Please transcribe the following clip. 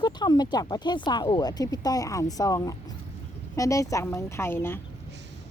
ก็ทำมาจากประเทศซาอุอะที่พี่ต้อยอ่านซองอะ ไม่ได้จากเมืองไทยนะ